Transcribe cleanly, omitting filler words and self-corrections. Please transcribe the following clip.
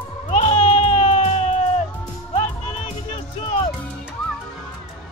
Hey! Lan nereye gidiyorsun?